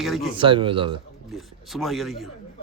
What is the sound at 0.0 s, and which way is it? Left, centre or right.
Speech, centre.